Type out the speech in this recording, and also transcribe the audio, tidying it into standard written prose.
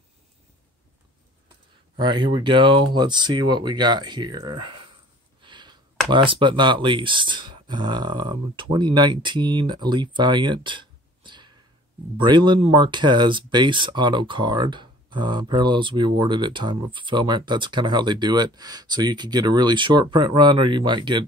All right, here we go. Let's see what we got here. Last but not least, 2019 Leaf Valiant Brailyn Marquez base auto card. Parallels will be awarded at time of fulfillment. That's kind of how they do it. So you could get a really short print run, or you might get